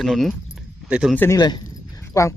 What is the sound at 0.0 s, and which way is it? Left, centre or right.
Speech, centre.